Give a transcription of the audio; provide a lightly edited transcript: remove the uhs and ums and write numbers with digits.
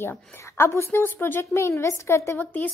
अब उसने उस प्रोजेक्ट में इन्वेस्ट करते वक्त ये